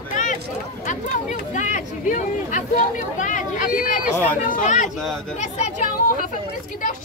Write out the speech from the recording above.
A tua humildade, viu? A tua humildade. A Bíblia diz que a humildade precede a honra. Foi por isso que Deus